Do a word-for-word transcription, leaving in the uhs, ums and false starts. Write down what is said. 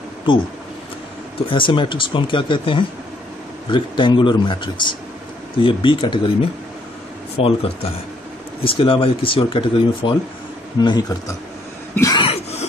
To. तो ऐसे matrix को हम क्या कहते हैं? Rectangular matrix. तो ये बी कैटेगरी में फॉल करता है, इसके अलावा ये किसी और कैटेगरी में फॉल नहीं करता।